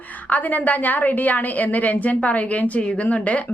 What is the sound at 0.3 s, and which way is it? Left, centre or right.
A woman's voice, left.